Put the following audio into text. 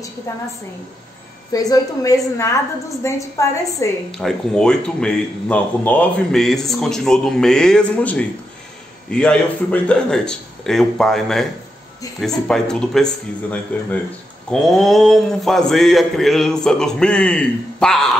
Que tá nascendo. Fez 8 meses, nada dos dentes parecer. Aí com 8 meses, não, com 9 meses, continuou do mesmo jeito. E aí eu fui pra internet. Eu, pai, né? Esse pai tudo pesquisa na internet. Como fazer a criança dormir? Pá!